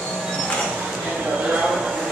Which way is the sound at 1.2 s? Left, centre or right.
Centre.